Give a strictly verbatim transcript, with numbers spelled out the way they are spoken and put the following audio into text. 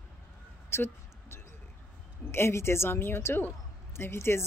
Tout, envite zanmi yo tou. Envite.